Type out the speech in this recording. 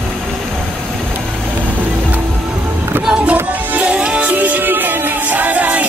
我们其实也没差太。